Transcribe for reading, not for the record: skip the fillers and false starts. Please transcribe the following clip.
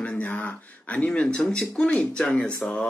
하느냐, 아니면 정치꾼의 입장에서.